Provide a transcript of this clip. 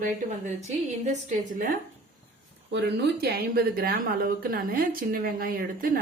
Right வந்துருச்சு. இந்த ஸ்டேஜில் ஒரு 150 கிராம் அளவுக்கு நான் சின்ன வெங்காயம் எடுத்து